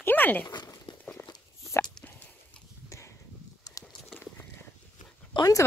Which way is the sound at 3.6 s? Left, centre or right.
Left.